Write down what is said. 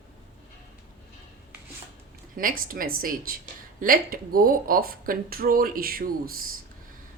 Next message, let go of control issues.